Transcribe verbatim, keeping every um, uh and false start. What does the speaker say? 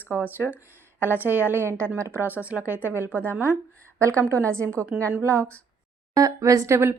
చేసుకోవచ్చు. ఎలా చేయాలి ఏంటని మరి ప్రాసెస్లోకి అయితే వెళ్ళిపోదామా? Welcome to Nazeem cooking and blogs. Vegetable.